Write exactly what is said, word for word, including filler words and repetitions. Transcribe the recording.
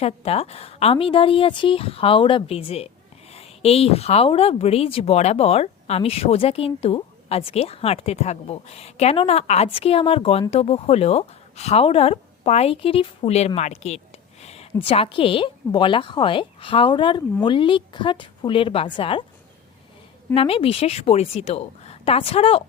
সাতটা আমি দাঁড়িয়ে আছি হাওড়া ব্রিজে। এই হাওড়া ব্রিজ বরাবর আমি সোজা কিন্তু আজকে হাঁটতে থাকব, কেননা আজকে আমার গন্তব্য হলো হাওড়ার পাইকারি ফুলের মার্কেট, যাকে বলা হয় হাওড়ার মল্লিকঘাট ফুলের বাজার নামে বিশেষ পরিচিত। তাছাড়া।